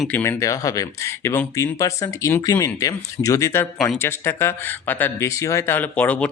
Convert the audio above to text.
Increment দেওয়া হবে এবং 3% ইনক্রিমেন্টে যদি তার 50 টাকা বা তার বেশি হয়, তাহলে পরবর্তী।